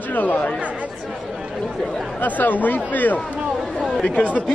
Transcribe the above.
Marginalised. That's how we feel. Because the